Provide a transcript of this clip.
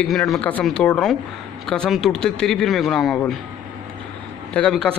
1 minute में कसम तोड़ रहा हूँ, कसम टूटते तेरी फिर मैं गुनाह बोल। देख अभी कसम।